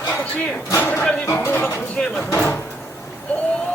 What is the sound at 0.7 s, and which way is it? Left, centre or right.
Speech, left.